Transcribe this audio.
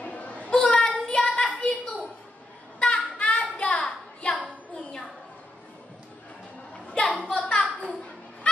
Bulan di atas itu tak ada yang punya. Dan kotaku.